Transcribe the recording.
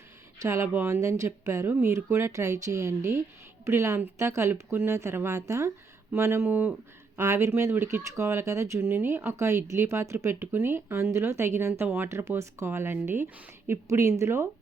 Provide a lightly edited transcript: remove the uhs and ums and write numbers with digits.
చాలా బాగుందని చెప్పారు. మీరు కూడా ట్రై చేయండి. ఇప్పుడు ఇలా అంతా కలుపుకున్న తర్వాత మనము ఆవిరి మీద ఉడికించుకోవాలి కదా జున్నుని. ఒక ఇడ్లీ పాత్ర పెట్టుకుని అందులో తగినంత వాటర్ పోసుకోవాలండి. ఇప్పుడు ఇందులో